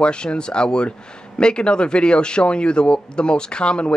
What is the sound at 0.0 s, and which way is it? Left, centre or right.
Speech, left.